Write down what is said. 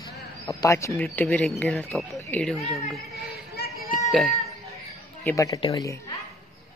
अब 5 मिनट भी रहेंगे ना तो आप एड़े हो जाओगे। इतना है। ये बटाटे वाली है।